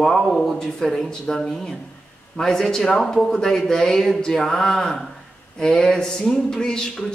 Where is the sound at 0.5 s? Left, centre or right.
Centre.